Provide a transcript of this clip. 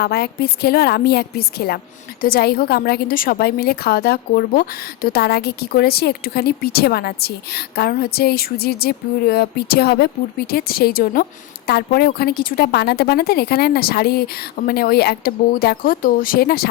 বাবা এক পিস খেলো আর আমি এক পিস খেলাম। তো যাই হোক, আমরা কিন্তু সবাই মিলে খাওয়া দাওয়া করবো। তো তার আগে কি করেছি, একটুখানি পিঠে বানাচ্ছি, কারণ হচ্ছে এই সুজির যে পিঠে হবে পুর পিঠে, সেই জন্য। তারপরে ওখানে কিছুটা বানাতে বানাতে এখানে না শাড়ি, মানে ওই একটা বউ দেখো, তো সে না।